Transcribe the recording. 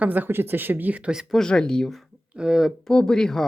Захочеться, щоб їх хтось пожалів, пооберігав.